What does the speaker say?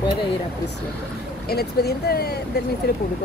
Puede ir a prisión. El expediente del Ministerio Público.